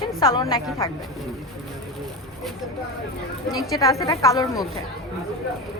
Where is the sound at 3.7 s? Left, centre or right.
Centre.